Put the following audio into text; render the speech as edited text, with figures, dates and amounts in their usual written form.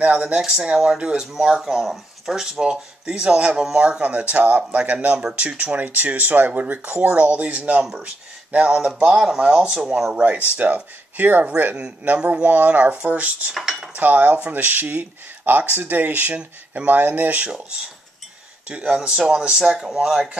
Now the next thing I want to do is mark on them. First of all, these all have a mark on the top, like a number, 222, so I would record all these numbers. Now on the bottom, I also want to write stuff. Here I've written number 1, our first tile from the sheet, oxidation, and my initials. So on the second one, I